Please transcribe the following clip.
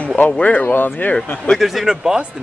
I'll wear it while I'm here. Look, there's even a Boston.